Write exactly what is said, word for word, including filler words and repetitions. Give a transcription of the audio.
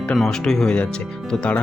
নষ্টই হয়ে যাচ্ছে। তো তারা।